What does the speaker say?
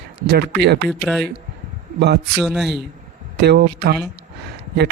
ઝડપી અભિપ્રાય બાંધશો નહીં. તેઓ તાણ.